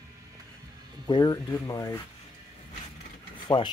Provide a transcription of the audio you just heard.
Where did my flash?